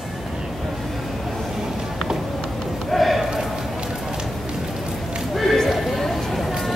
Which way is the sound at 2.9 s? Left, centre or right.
Centre.